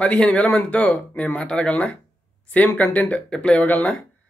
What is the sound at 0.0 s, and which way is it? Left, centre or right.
Speech, left.